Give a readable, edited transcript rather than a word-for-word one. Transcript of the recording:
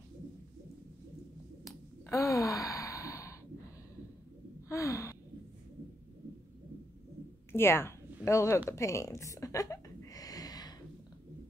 Yeah, those are the paints.